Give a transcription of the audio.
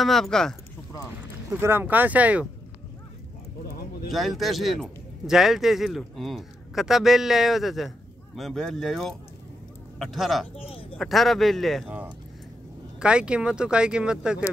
नाम है आपका? सुखराम। सुखराम, कहाँ से आए हो? जायल तहसील। जायल तहसील। कता बेल ले आए हो चाचा? मैं बेल ले आयो 18। 18 बेल ले। हाँ। काई कीमत तक है?